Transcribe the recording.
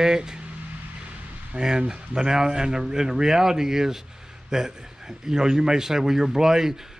And the reality is that, you know, you may say, well, your blade,